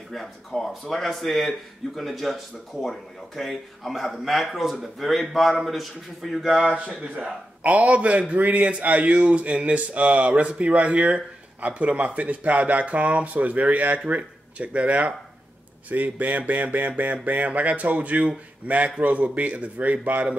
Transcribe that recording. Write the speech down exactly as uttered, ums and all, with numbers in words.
Grams of carbs. So like I said, you can adjust accordingly, okay? I'm gonna have the macros at the very bottom of the description for you guys. Check this out. All the ingredients I use in this uh, recipe right here, I put on my fitness pal dot com, so it's very accurate. Check that out. See, bam, bam, bam, bam, bam. Like I told you, macros will be at the very bottom.